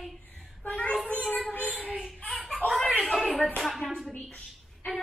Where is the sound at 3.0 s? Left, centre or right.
Centre.